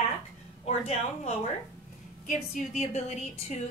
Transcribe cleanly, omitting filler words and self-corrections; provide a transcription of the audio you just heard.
Back or down lower. Gives you the ability to